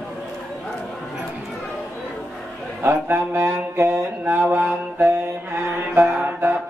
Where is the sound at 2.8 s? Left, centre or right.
Right.